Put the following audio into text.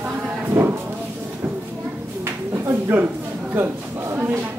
Agol. Agol.